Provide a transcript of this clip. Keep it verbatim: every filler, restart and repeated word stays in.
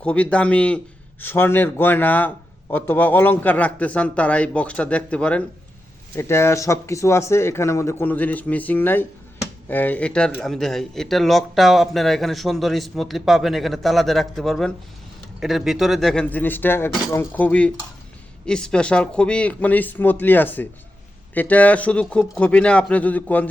খুবই দামি স্বর্ণের গয়না অথবা অলংকার রাখতে চান, তারা এই বক্সটা দেখতে পারেন। এটা সব কিছু আছে, এখানের মধ্যে কোনো জিনিস মিসিং নাই। এটার আমি দেখাই, এটার লকটাও আপনারা এখানে সুন্দর স্মুথলি পাবেন, এখানে তালাতে রাখতে পারবেন। এটার ভিতরে দেখেন জিনিসটা একদম খুবই স্পেশাল, খুবই মানে স্মুথলি আছে। এটা শুধু খুব খুবই না, আপনি যদি কোন।